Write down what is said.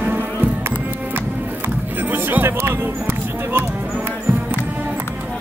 Pousse sur tes bras, gros, pousse sur tes bras.